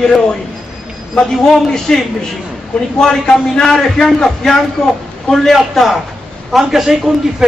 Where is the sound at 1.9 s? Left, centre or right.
Centre.